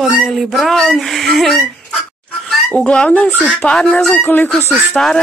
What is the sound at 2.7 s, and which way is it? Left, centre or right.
Speech, centre.